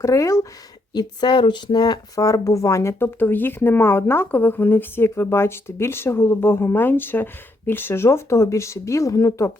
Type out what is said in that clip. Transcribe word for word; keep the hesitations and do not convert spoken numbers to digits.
І це ручне фарбування. Тобто їх нема однакових, вони всі, як ви бачите, більше голубого, менше, більше жовтого, більше білого. Ну, тобто,